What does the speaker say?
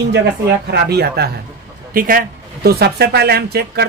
जगह से यह खराबी आता है, ठीक है। तो सबसे पहले हम चेक कर।